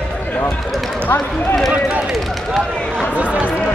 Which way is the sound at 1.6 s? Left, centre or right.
Centre.